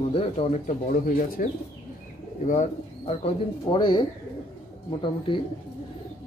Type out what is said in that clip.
আমাদের এটা অনেকটা বড় হয়ে গেছে। এবার আর কয়েকদিন পরে মোটামুটি।